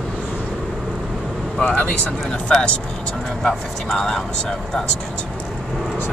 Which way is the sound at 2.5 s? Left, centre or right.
Left.